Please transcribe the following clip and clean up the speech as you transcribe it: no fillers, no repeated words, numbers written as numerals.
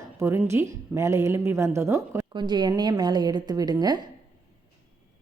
பொரிஞ்சு மேலே எலும்பி வந்ததும் கொஞ்சம் எண்ணெயை மேலே எடுத்து விடுங்க.